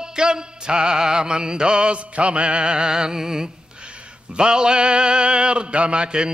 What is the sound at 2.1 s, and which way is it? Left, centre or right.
Music, right.